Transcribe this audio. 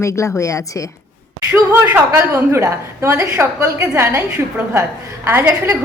মেঘলা হয়ে আছে। শুভ সকাল বন্ধুরা, তোমাদের সকলকে জানাই সুপ্রভাত। আজ আসলে